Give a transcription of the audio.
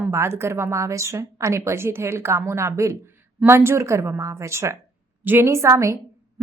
બાદ કરવામાં આવે છે અને પછી થયેલ કામોના બિલ મંજૂર કરવામાં આવે છે, જેની સામે.